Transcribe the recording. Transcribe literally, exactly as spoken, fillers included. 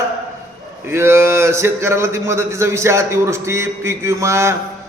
अ, शेतकऱ्याला ती मदतीचा विषय, अतिवृष्टी, पीक विमा.